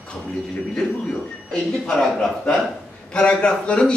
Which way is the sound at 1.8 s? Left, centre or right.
Centre.